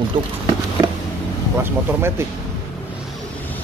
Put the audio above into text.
Untuk kelas motor matic.